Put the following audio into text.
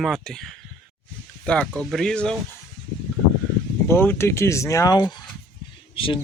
Мати. Так, обрізав. Болтики зняв. Ще.